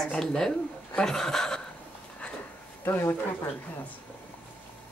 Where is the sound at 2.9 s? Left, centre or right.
Left.